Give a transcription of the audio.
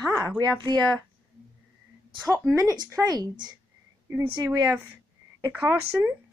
We have the top minutes played. You can see we have Icarson.